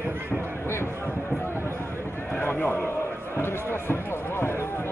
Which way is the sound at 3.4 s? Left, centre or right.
Left.